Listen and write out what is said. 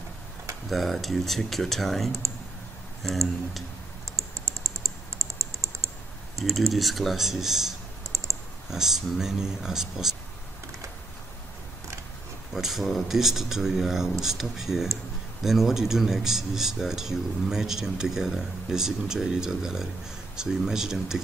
that you take your time and you do these classes as many as possible. But for this tutorial, I will stop here. Then what you do next is that you merge them together, the signature editor gallery. So you merge them together.